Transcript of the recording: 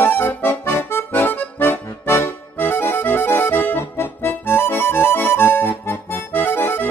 (no speech)